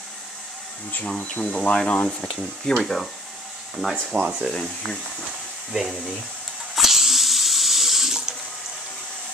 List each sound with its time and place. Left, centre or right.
1.0 s speech: centre
2.6 s speech: centre
4.1 s speech: right
4.5 s speech: centre
6.7 s water: centre